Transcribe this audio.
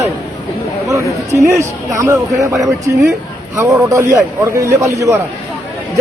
বলো, তুই চিনিস? আমরা ওখানে বাড়ি, আমি চিনি। আমার অটোটা লিয়াই, অটোকে নিয়ে পালিয়ে যাবো ওরা।